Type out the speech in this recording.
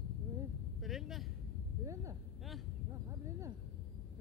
Belinda. Belinda? Ja. Nå, hej Belinda.